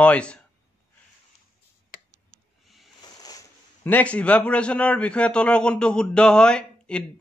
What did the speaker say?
Noise. Next, ইভাপোৰেশ্যনৰ বিষয়ে তলৰ কোনটো শুদ্ধ হয়? It